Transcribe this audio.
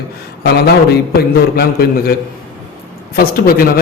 அதனால தான் அவர் இப்போ இந்த ஒரு பிளான் போயிருந்துருக்கு. ஃபஸ்ட்டு பார்த்தீங்கன்னாக்கா.